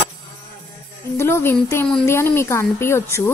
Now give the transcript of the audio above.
ఇందులో వింతేముంది అని మీకు అనిపించవచ్చు.